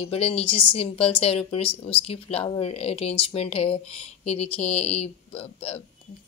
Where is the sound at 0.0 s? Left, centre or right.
Left.